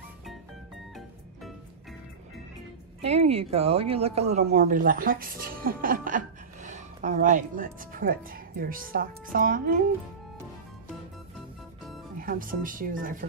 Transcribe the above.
There you go. You look a little more relaxed. All right, let's put your socks on. I have some shoes I forgot.